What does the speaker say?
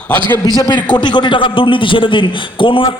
আজকে বিজেপির কোটি কোটি টাকার দুর্নীতি ছেড়ে দিন, কোনো।